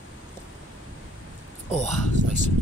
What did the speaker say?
Oh, it's nice.